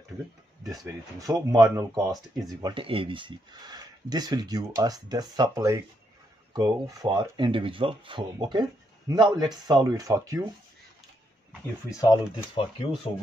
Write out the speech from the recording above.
With this very thing. So marginal cost is equal to AVC. This will give us the supply curve for individual firm. Okay, now let's solve it for Q. If we solve this for Q, so